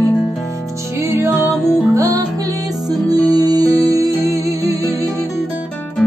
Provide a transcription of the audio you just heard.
В черемухах лесных.